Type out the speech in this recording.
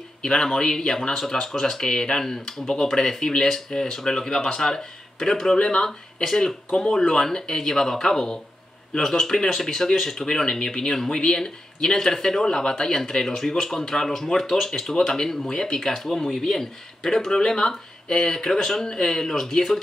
iban a morir y algunas otras cosas que eran un poco predecibles sobre lo que iba a pasar, pero el problema es el cómo lo han llevado a cabo. Los dos primeros episodios estuvieron, en mi opinión, muy bien, y en el tercero, la batalla entre los vivos contra los muertos estuvo también muy épica, estuvo muy bien. Pero el problema creo que son los 10